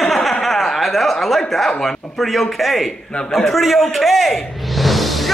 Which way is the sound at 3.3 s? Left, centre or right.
Centre.